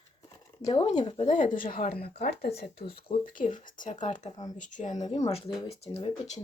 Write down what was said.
Для овнів випадає дуже гарна карта, це туз кубків. Ця карта вам віщує нові можливості, нові починання.